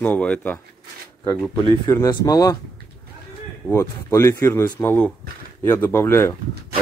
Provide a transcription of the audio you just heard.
Снова это как бы полиэфирная смола. Вот, в полиэфирную смолу я добавляю